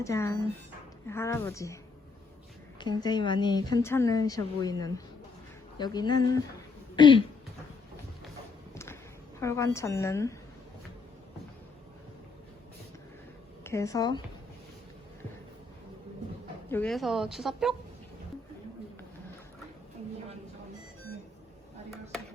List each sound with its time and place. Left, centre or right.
0.0 s a woman's voice: centre
8.7 s walk: centre
9.4 s a woman's voice: centre
13.7 s a woman's voice: centre
16.6 s speech: centre